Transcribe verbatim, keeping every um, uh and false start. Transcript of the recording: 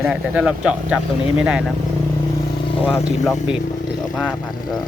ได้ แต่ถ้าเราเจาะจับตรงนี้ไม่ได้นะ เพราะว่าคีมล็อกบีบถึงเอาผ้าพันก็